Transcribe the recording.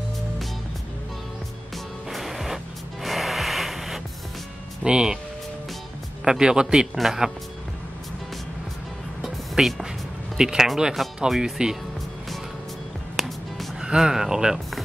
นี่ แป๊บเดียวก็ติดนะครับ ติดแข็งด้วยครับท่อ PVC 5ออกแล้ว